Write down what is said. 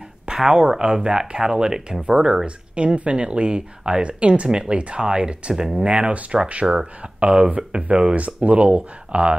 Power of that catalytic converter is intimately tied to the nanostructure of those little